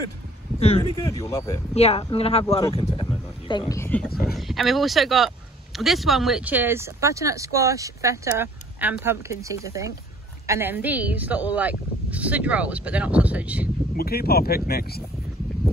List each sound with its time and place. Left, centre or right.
0.6 s speech: left
0.9 s speech: centre
1.8 s speech: left; by 4.1 s centre
4.1 s speech: left
4.4 s speech: centre
13.9 s speech: left